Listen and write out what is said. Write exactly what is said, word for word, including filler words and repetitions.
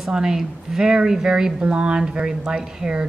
On a very, very blonde, very light-haired.